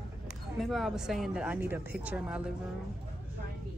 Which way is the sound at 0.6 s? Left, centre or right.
Centre.